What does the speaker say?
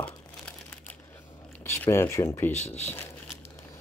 Expansion pieces.